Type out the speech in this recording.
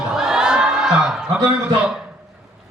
자, 감독님부터.